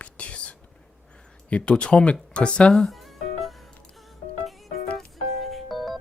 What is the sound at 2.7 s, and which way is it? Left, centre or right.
Music, centre.